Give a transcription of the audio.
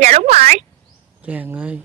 Dạ đúng rồi. Chàng ơi.